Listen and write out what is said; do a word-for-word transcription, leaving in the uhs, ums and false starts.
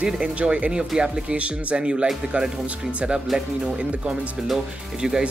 Did enjoy any of the applications and you like the current home screen setup, let me know in the comments below. If you guys